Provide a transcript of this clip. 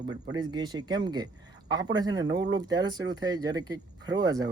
ખબર પડી જ ગઈ છે. કેમ કે આપણે છે ને નવો વ્લોગ ત્યારે શરૂ થાય જ્યારે કંઈક ફરવા જવું.